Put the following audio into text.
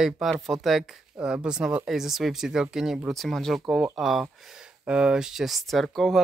Pár fotek, byl jsem i se svojí přítelkyní, budoucí manželkou a ještě s dcerkou.